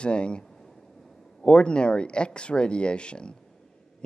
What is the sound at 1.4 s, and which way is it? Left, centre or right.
Speech, left.